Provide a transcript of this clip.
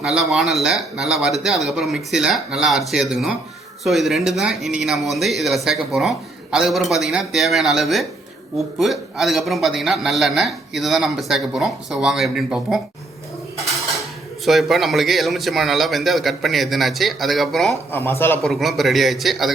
நல்லா வானலில் நல்லா வறுத்து அதுக்கப்புறம் மிக்சியில் நல்லா அரைச்சி எடுத்துக்கணும். ஸோ இது ரெண்டு தான் இன்றைக்கி நம்ம வந்து இதில் சேர்க்க போகிறோம். அதுக்கப்புறம் பார்த்திங்கன்னா தேவையான அளவு உப்பு, அதுக்கப்புறம் பார்த்திங்கன்னா நல்லெண்ணெய், இதுதான் நம்ம சேர்க்க போகிறோம். ஸோ வாங்க எப்படின்னு பார்ப்போம். ஸோ இப்போ நம்மளுக்கு எலுமிச்சம்பழம் நல்லா வந்து அதை கட் பண்ணி எடுத்துனாச்சு. அதுக்கப்புறம் மசாலா பொருட்களும் இப்போ ரெடி ஆயிடுச்சு.